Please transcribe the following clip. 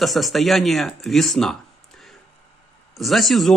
Состояние весна. За сезон.